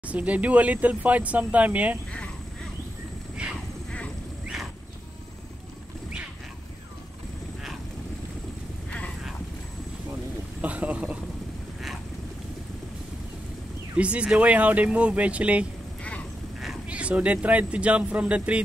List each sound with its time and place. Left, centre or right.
0.0 s speech: centre
10.6 s speech: centre
13.9 s speech: centre
16.0 s quack: centre
16.8 s speech: centre